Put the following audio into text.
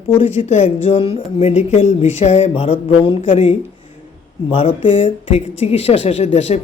পরিচিত একজন মেডিকেল ভিসায় ভারত ভ্রমণকারী ভারতে থেকে চিকিৎসা শেষে দেশে।